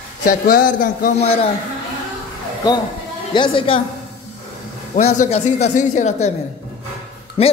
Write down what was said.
¿Se acuerdan cómo era? ¿Cómo? Jessica, una su casita así, si era usted, mire.